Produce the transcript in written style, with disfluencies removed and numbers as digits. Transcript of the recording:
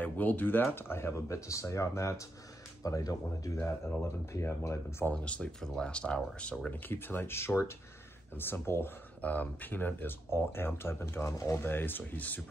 I will do that. I have a bit to say on that, but I don't want to do that at 11 p.m. when I've been falling asleep for the last hour. So we're going to keep tonight short and simple. Peanut is all amped. I've been gone all day, so he's super